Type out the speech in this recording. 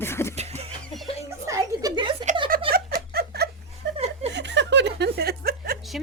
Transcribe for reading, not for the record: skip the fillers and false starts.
Sen gidin.